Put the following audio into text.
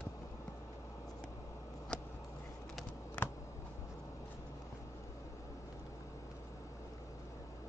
(no speech)